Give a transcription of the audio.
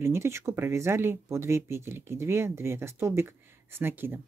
Ниточку провязали по 2 петельки. 2, 2. Это столбик с накидом.